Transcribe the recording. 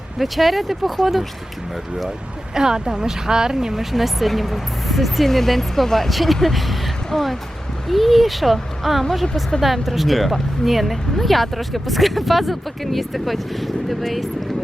Вечеряти, походу. Ми ж такі нарядні. А, да, ми ж гарні, ми ж у нас сьогодні був суцільний день з побачення. От. І що? А, може, поскладаємо трошки Ні. Ні, не. Ну я трошки поскладаю пазл, поки не їсти хоч. Тебе їсти не.